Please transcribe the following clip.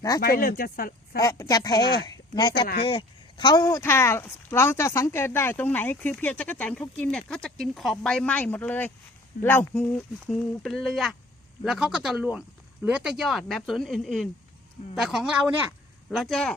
นะ ใบเริ่มจะ จะเพนะจะเพเขาถ้าเราจะสังเกตได้ตรงไหน คือเพียจักรจันทร์เขากินเนี่ยเขาจะกินขอบใบไม้หมดเลย แล้วหูเป็นเรือ แล้วเขาก็จะล่วงเหลือแต่ยอดแบบสวนอื่น ๆ แต่ของเราเนี่ย เราจะ